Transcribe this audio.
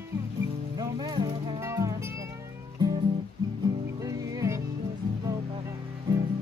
No matter how I try, the years just flow by.